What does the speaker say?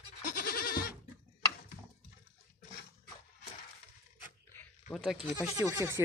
Вот такие. Почти у всех.